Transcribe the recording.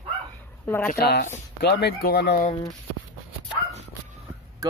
Mga Tsaka, comment kung anong.